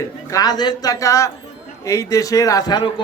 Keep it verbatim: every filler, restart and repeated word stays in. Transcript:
কাজের টাকা এই দেশের আঠারো।